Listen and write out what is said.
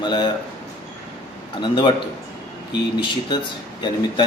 मला आनंद वाटतो की निश्चितच या निमित्ताने.